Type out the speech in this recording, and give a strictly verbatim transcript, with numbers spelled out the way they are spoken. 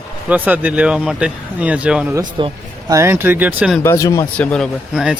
પ્રસાદી લેવા માટે અહીંયા જવાનો રસ્તો. આ એન્ટ્રી ગેટ છે ને, બાજુમાં જ છે, બરોબર. અને.